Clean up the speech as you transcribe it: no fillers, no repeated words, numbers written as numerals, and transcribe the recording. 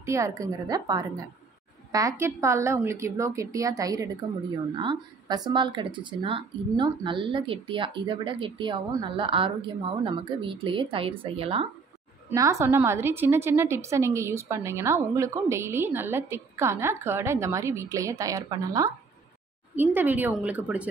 கெட்டியாக இருக்குங்கிறத பாருங்கள். பேக்கெட் பாலில் உங்களுக்கு இவ்வளோ கெட்டியாக தயிர் எடுக்க முடியும்னா பசும்பால் கிடச்சிச்சின்னா இன்னும் நல்ல கெட்டியாக, இதை விட கெட்டியாகவும் நல்ல ஆரோக்கியமாகவும் நமக்கு வீட்டிலையே தயிர் செய்யலாம். நான் சொன்ன மாதிரி சின்ன சின்ன டிப்ஸை நீங்கள் யூஸ் பண்ணிங்கன்னா உங்களுக்கும் டெய்லி நல்ல திக்கான கர்டை இந்த மாதிரி வீட்டிலையே தயார் பண்ணலாம். இந்த வீடியோ உங்களுக்கு பிடிச்சி